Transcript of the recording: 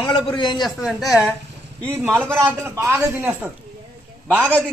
గొంగళ పురుగు ఏం చేస్తుందంటే ఈ మలబరీ ఆకులను బాగా తినేస్తుంది. బాగా.